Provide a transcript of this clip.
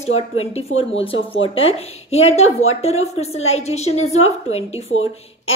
Dot 24 moles of water. Here the water of crystallization is of 24.